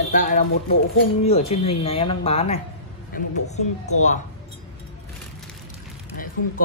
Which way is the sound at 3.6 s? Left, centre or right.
Centre.